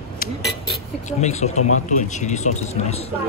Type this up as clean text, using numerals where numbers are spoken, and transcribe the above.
Mix of tomato and chili sauce is nice.